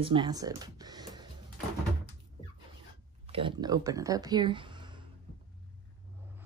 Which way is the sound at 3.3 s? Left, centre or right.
Centre.